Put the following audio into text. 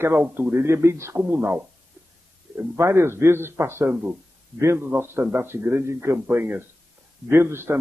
Altura. Ele é meio descomunal. Várias vezes passando, vendo nosso estandarte grande em campanhas, vendo o